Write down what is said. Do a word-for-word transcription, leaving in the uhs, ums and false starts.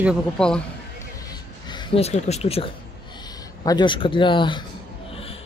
Я покупала несколько штучек. Одежка для.